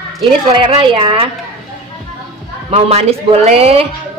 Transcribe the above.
Ini selera ya. Mau manis boleh.